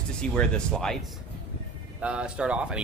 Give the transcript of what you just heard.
To see where the slides start off.